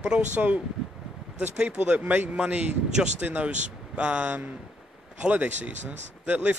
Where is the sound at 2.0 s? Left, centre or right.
Right.